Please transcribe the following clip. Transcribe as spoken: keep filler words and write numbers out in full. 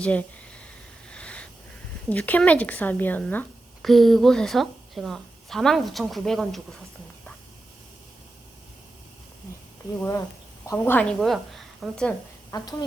이제 유캔매직샵이었나? 그곳에서 제가 사만 구천구백 원 주고 샀습니다. 네, 그리고요. 광고 아니고요. 아무튼 아토믹.